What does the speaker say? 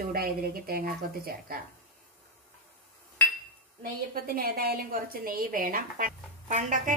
ചൂടായതിലേക്ക് തേങ്ങാക്കൊത്ത് ചേർക്കാം. നെയ്യപ്പത്തിന് ഏതായാലും കുറച്ച് നെയ്യ് വേണം. പണ്ടൊക്കെ